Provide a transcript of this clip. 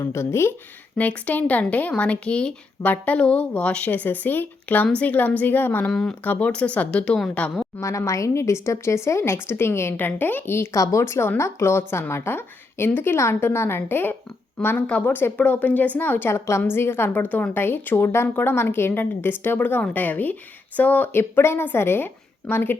ఉంటుంది. నెక్స్ట్ ఏంటంటే మనకి బట్టలు వాష్ చేసేసి క్లమ్జీగా మనం కబోర్డ్స్ సర్దుతూ ఉంటాము. మన మైండ్ని డిస్టర్బ్ చేసే నెక్స్ట్ థింగ్ ఏంటంటే ఈ కబోర్డ్స్లో ఉన్న క్లోత్స్ అనమాట. ఎందుకు ఇలా అంటున్నానంటే మనం కబోర్డ్స్ ఎప్పుడు ఓపెన్ చేసినా అవి చాలా క్లమ్జీగా కనపడుతూ ఉంటాయి. చూడ్డానికి కూడా మనకి ఏంటంటే డిస్టర్బ్డ్గా ఉంటాయి అవి. సో, ఎప్పుడైనా సరే మనకి.